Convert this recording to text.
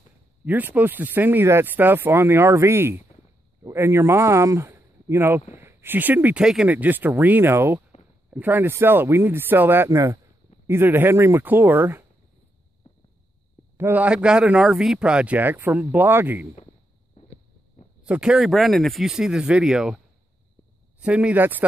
You're supposed to send me that stuff on the RV. And your mom, you know, she shouldn't be taking it just to Reno and trying to sell it. We need to sell that either to Henry McClure. Because I've got an RV project from blogging. So Carrie Brennan, if you see this video, send me that stuff.